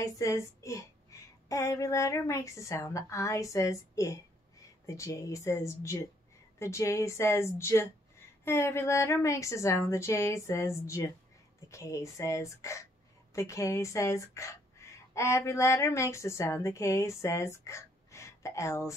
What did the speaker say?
Says I. Every letter makes a sound. The I says I. The J says J. The J says J. Every letter makes a sound. The J says J. The K says K. The K says K. Every letter makes a sound. The K says K. The L